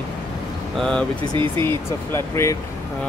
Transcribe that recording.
which is easy. It's a flat rate.